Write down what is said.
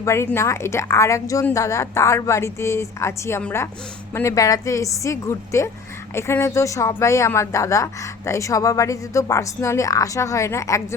বাড়ির না, এটা আর একজন দাদা, তার বাড়িতে আছি আমরা, মানে বেড়াতে এসেছি ঘুরতে। এখানে তো সবাই আমার দাদা, তাই সবার বাড়িতে তো পার্সোনালি আসা হয় না। একজন।